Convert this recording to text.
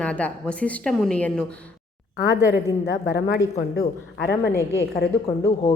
ವಸಿಷ್ಠ ಮುನಿಯನ್ನು ಆದರದಿಂದ ಬರಮಾಡಿಕೊಂಡು ಅರಮನೆಗೆ ಕರೆದುಕೊಂಡು.